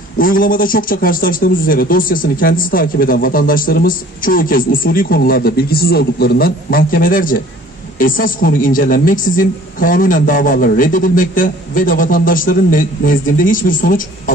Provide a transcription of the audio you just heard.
Uygulamada çokça karşılaştığımız üzere dosyasını kendisi takip eden vatandaşlarımız çoğu kez usulü konularda bilgisiz olduklarından mahkemelerce esas konu incelenmeksizin kanunen davaları reddedilmekte ve de vatandaşların nezdinde hiçbir sonuç